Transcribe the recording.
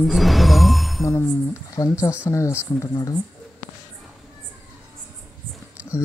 Engine కూడా మనం run చేస్తూనే వేసుకుంటున్నాడు.